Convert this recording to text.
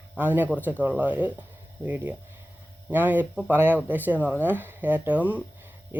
അതിനെക്കുറിച്ചൊക്കെ ഉള്ള ഒരു വീഡിയോ. ഞാൻ ഇപ്പോൾ പറയാൻ ഉദ്ദേശിച്ചതെന്ന് പറഞ്ഞാൽ ഏറ്റവും.